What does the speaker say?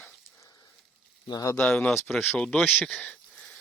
Нагадаю, у нас пройшов дощик.